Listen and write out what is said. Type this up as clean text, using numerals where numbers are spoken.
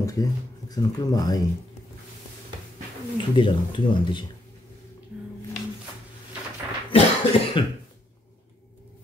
어떻게 해? X는 뿔마 I. 두 개잖아. 두 개면 안 되지.